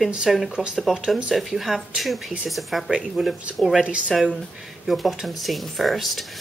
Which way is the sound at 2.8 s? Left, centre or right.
Centre.